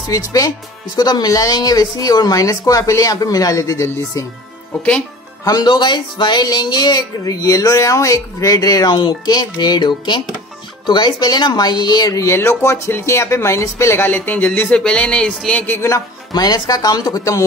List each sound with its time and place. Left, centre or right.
0.0 s speech: left
5.4 s speech: left
5.7 s speech: left
6.4 s speech: left
8.9 s speech: left
12.3 s speech: left
14.0 s speech: left
14.8 s music: centre
15.7 s speech: left
16.3 s speech: left